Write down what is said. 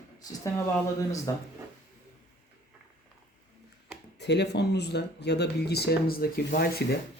Sisteme bağladığınızda telefonunuzda ya da bilgisayarınızdaki Wi-Fi'de.